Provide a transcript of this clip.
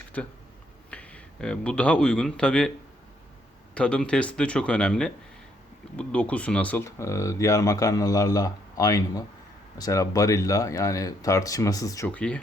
Çıktı. Bu daha uygun. Tabi tadım testi de çok önemli. Bu dokusu nasıl? Diğer makarnalarla aynı mı? Mesela Barilla yani tartışmasız çok iyi.